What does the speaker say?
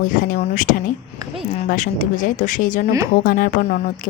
ওইখানে অনুষ্ঠানে বাসন্তী পূজায়। তো সেই জন্য ভোগ আনার পর ননদকে।